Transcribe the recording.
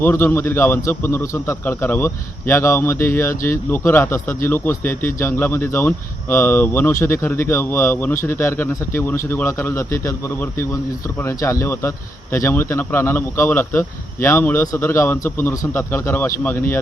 Core झोनमधील गावांचं पुनर्वसन तात्काळ करावं. या गावामध्ये या जे लोकं राहत असतात, जी लोकवस्ती आहे, ते जंगलामध्ये जाऊन वनौषधी खरेदी वनौषधी तयार करण्यासाठी वनौषधी गोळा करायला जाते. त्याचबरोबर ती हिंस्त्र प्राण्यांचे हल्ले होतात, त्याच्यामुळे त्यांना प्राणाला मुकावं लागतं. यामुळं सदर गावांचं पुनर्वसन तात्काळ करावं अशी मागणी या.